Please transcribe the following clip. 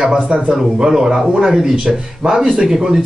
Abbastanza lungo. Allora, una che dice: ma ha visto in che condizioni